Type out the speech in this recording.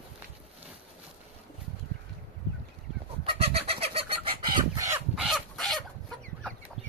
(no speech)